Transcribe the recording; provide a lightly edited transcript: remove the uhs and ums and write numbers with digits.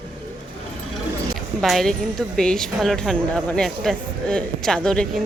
বাইরে কিন্তু বেশ ভালো ঠান্ডা, মানে একটা চাদরে কিন্তু।